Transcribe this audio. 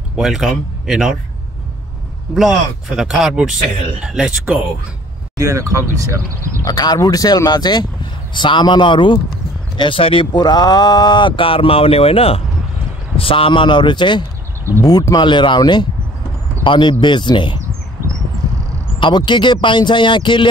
Welcome in our vlog for the car boot sale. Let's go. Doing a car boot sale. Car boot सेलमा चाहिँ सामानहरू यसरी पुरा कारमा आउने होइन, सामानहरू चाहिँ बुटमा लिएर आउने अनि बेच्ने। अब के के पाइन्छ यहाँ, के?